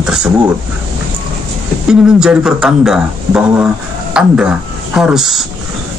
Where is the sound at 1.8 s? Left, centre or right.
Centre.